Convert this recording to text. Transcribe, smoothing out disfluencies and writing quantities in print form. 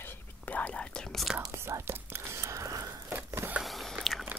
Şey, bir highlighter'ımız kaldı zaten.